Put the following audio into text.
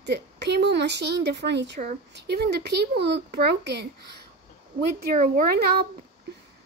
The pinball machine, the furniture. Even the people look broken with their worn out.